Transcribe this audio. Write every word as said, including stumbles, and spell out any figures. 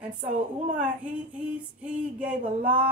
And so Umar, he, he, he gave a lot.